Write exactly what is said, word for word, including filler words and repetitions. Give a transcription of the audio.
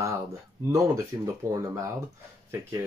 Marde. Nom de film de porn de marde. Fait que.